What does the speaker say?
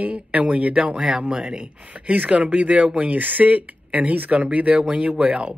And when you don't have money. He's going to be there when you're sick, and he's going to be there when you're well.